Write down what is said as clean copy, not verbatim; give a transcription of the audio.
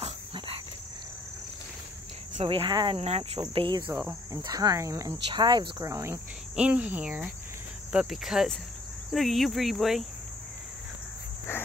Oh, my back. So we had natural basil and thyme and chives growing in here, but because, look at you, pretty boy.